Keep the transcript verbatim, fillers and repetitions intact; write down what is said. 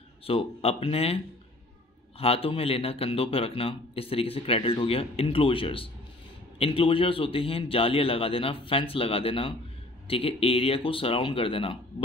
सो, अपने हाथों में लेना, कंधों पर रखना, इस तरीके से क्रैडल्ड हो गया। इनक्लोजर्स, इनक्लोजर्स होते हैं जालियाँ लगा देना, फेंस लगा देना, ठीक है, एरिया को सराउंड कर देना।